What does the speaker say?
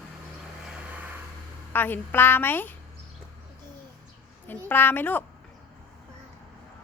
เป่าเห็นปลาไหม เห็นปลาไหมลูก